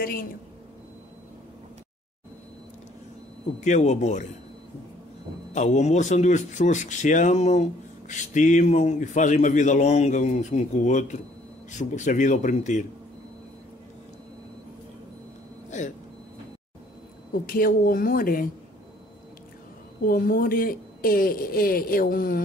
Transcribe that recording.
Carinho. O que é o amor? O amor são duas pessoas que se amam, que se estimam e fazem uma vida longa um com o outro, se a vida o permitir. É. O que é o amor? O amor é um.